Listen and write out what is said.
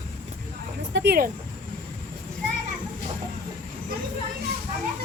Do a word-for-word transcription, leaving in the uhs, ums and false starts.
मस्त फिरल.